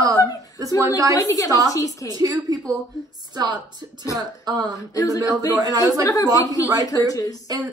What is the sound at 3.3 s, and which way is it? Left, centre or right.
Speech, right.